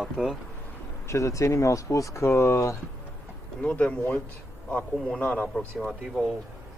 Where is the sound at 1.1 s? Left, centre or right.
Left.